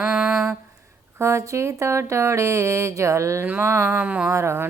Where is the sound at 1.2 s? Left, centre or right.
Right.